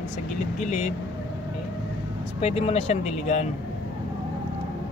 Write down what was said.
Sa gilid-gilid. Okay. Tapos pwede mo na siyang diligan.